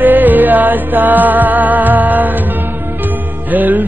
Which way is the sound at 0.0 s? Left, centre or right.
Right.